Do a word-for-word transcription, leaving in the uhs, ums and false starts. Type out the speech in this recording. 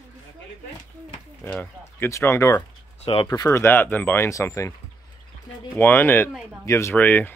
Yeah, good strong door. So I prefer that than buying something. One, it gives Ray.